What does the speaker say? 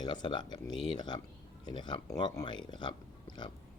ลักษณะแบบนี้นะครับเห็นไหมครับงอกใหม่นะครับครับ